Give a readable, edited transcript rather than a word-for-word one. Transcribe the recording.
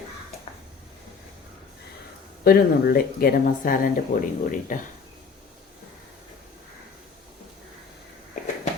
ഒരു നുള്ളി ഗരം മസാലേന്റെ പൊടിയും കൂടിയിട്ടോ.